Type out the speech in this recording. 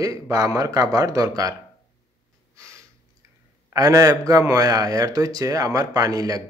বা আমার খাবার দরকার। আনা এবগা ময়া, এর অর্থ হচ্ছে আমার পানি লাগবে।